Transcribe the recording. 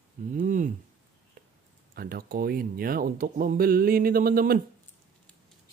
Ada koinnya untuk membeli nih teman-teman.